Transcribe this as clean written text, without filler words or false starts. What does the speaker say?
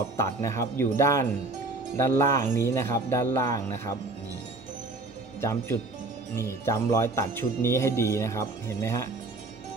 ตัดนะครับ อยู่ด้านล่างนี้นะครับ ด้านล่างนะครับนี่ จำจุดนี่จำรอยตัดชุดนี้ให้ดีนะครับ เห็นไหมฮะ